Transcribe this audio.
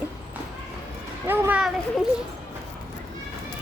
ลูกมาเลย